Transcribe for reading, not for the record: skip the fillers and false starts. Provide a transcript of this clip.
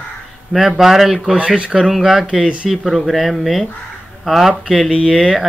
मैं बहरहाल कोशिश करूँगा कि इसी प्रोग्राम में आपके लिए।